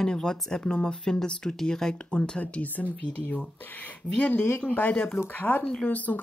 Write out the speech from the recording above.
Meine WhatsApp-Nummer findest du direkt unter diesem Video. Wir legen bei der Blockadenlösung